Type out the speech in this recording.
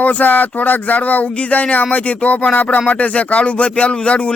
ઓછા થોડાક ઝાડવા ઉગી જાય ને આમાંથી તો પણ આપણા માટે છે. કાળુભાઈ પેલું ઝાડવું.